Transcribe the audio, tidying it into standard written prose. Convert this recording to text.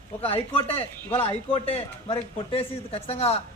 ఒక హైకోర్టే ఇవాళ హైకోర్టే మరి కొట్టేసి ఖచ్చితంగా.